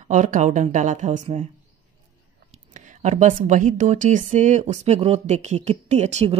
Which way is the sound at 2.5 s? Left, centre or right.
Right.